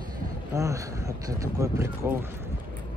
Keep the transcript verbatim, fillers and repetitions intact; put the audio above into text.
А, это такой прикол.